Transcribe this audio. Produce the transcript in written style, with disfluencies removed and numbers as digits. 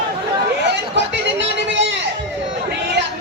ಏನ್ ಕೊಟ್ಟಿದ್ದೀನಿ ನಾನು ನಿಮಗೆ? ಫ್ರೀ.